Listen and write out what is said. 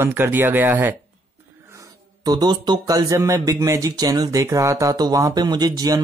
बंद कर दिया गया है। तो दोस्तों, कल जब मैं big magic channel देख रहा था तो वहां पे मुझे जियन।